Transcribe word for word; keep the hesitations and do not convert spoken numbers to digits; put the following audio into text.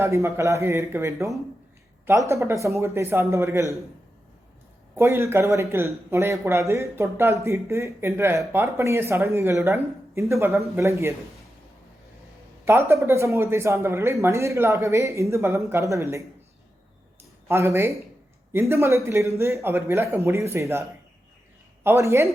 ஜாதி மக்களாக இருக்க வேண்டும். தாழ்த்தப்பட்ட சமூகத்தை சார்ந்தவர்கள் கோயில் கருவறைக்குள் நுழையக்கூடாது, தொட்டால் தீட்டு என்ற பார்ப்பனிய சடங்குகளுடன் இந்து மதம் விளங்கியது. தாழ்த்தப்பட்ட சமூகத்தை சார்ந்தவர்களை மனிதர்களாகவே இந்து மதம் கருதவில்லை. ஆகவே இந்து மதத்திலிருந்து அவர் விலக முடிவு செய்தார். அவர் ஏன்?